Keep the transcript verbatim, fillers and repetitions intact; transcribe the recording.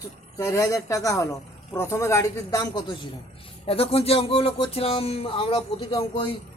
চার হাজার টাকা হলো। প্রথমে গাড়িটির দাম কত ছিল? এতক্ষণ যে অঙ্কগুলো করছিলাম আমরা, প্রতিটা অঙ্কই।